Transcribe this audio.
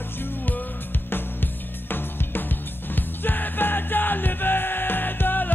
You were.